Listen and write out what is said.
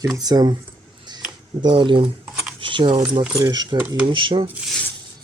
Кільцем. Далі ще одна кришка інша.